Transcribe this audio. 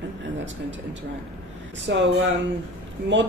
And how that's going to interact. So modern